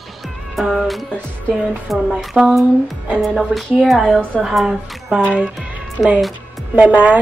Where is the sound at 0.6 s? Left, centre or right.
Centre.